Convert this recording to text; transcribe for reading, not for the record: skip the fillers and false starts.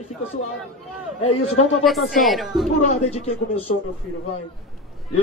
Fica suave. É isso, vamos pra votação. Terceiro. Por ordem de quem começou, meu filho, vai.